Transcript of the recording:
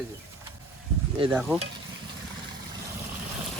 এই দেখো।